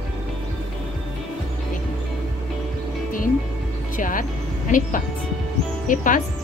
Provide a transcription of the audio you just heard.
1, 3, 4 आणि 5, हे 5.